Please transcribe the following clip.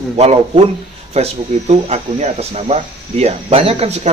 Walaupun Facebook itu akunnya atas nama dia. Banyak kan sekarang.